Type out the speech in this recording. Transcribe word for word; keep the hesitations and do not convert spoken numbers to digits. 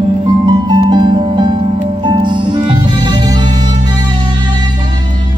(no speech)